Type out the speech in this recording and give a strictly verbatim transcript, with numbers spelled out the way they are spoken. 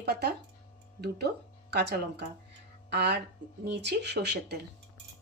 পাতা, দুটো কাঁচা লঙ্কা, আর নিয়েছি সর্ষের তেল।